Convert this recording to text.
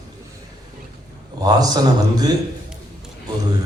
வாசனை வந்து ஒரு.